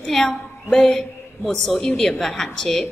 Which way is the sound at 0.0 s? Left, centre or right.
Centre.